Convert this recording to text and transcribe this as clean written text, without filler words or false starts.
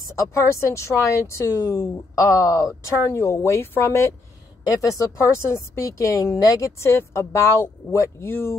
A person trying to turn you away from it, if it's a person speaking negative about what you